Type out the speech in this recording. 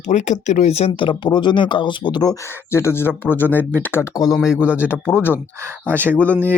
পরীক্ষার্থী রয়েছেন তারা প্রয়োজনীয় কাগজপত্র যেটা যেটা প্রয়োজন, এডমিট কার্ড, কলম, এইগুলো যেটা প্রয়োজন সেগুলো নিয়ে।